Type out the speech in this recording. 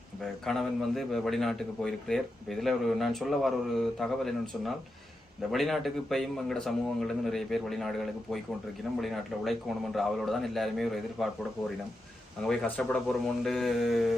இப்போ கணவன் வந்து இப்போ வெளிநாட்டுக்கு போயிருக்கிறார். இப்போ இதில் ஒரு நான் சொல்ல வர ஒரு தகவல் என்னென்னு சொன்னால், இந்த வெளிநாட்டுக்கு இப்பயும் எங்களோட சமூகங்கள்லேருந்து நிறைய பேர் வெளிநாடுகளுக்கு போய் கொண்டிருக்கணும். வெளிநாட்டில் உழைக்கணும் என்ற ஆவலோடு தான் எல்லாருமே ஒரு எதிர்பார்ப்போட போறினோம். அங்கே போய் கஷ்டப்பட போகிறோமோண்டு.